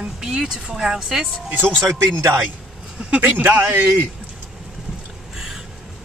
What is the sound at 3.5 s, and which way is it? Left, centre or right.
Speech, right.